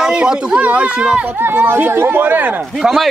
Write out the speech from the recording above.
Uma foto com nós, tira uma foto com nós aí. Ô, Morena, calma aí.